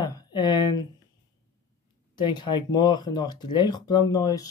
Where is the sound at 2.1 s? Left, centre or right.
Centre.